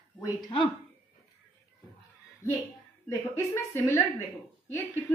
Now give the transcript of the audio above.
Wait, हाँ ये देखो, इसमें सिमिलर देखो ये कितना।